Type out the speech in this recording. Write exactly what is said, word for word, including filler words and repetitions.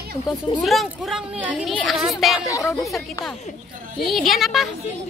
Konsumsi. Kurang, kurang nih lagi. Ini asisten produser kita. Ih, Dian apa?